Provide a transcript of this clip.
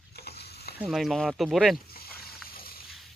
May mga tubo rin.